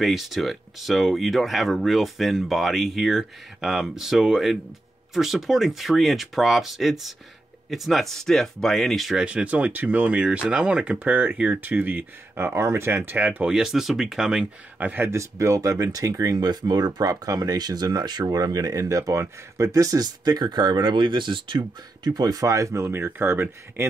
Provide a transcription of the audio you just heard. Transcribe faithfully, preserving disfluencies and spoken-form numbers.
Base to it, so you don't have a real thin body here. Um, so it, for supporting three inch props, it's it's not stiff by any stretch, and it's only two millimeters. And I want to compare it here to the uh, Armattan Tadpole. Yes, this will be coming. I've had this built. I've been tinkering with motor prop combinations. I'm not sure what I'm going to end up on, but this is thicker carbon. I believe this is two, two point five millimeter carbon, and